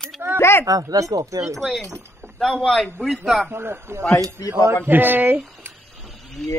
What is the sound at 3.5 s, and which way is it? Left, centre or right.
Speech, right.